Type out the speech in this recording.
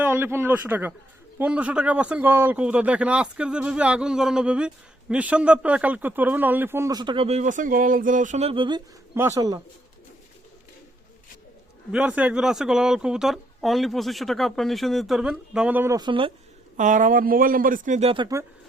Only 1500 টাকা। 1500 টাকা পাচ্ছেন গলালাল কবুতর। দেখেন আজকের যে বেবি, আগুন জড়ানো বেবি, নিঃসন্দেহে আপনারা কালেক্ট করতে পারবেন। অনলি 1500 টাকা বেবি পাচ্ছেন, গলালাল জেনারেশনের বেবি, মাশাল্লাহ। বিআরসি এক জোড়া আছে গলালাল কবুতর, অনলি 2500 টাকা, আপনারা নিঃসন্দেহে নিতে পারবেন, দামাদামের অপশন নাই। আর আমার মোবাইল নাম্বার স্ক্রিনে দেওয়া থাকবে।